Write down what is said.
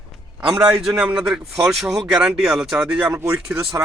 আমরা এই জন্য আপনাদের ফল সহ গ্যারান্টি আলো চারা দিয়ে আমরা পরীক্ষিত ছাড়া।